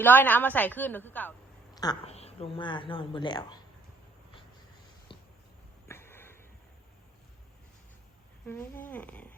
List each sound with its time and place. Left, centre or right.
0.0 s a woman's voice: centre
5.1 s a sound: centre
5.9 s sniff: centre
8.4 s speech: centre